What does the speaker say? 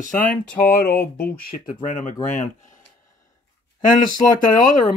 The same tight old bullshit that ran them aground. And it's like they either are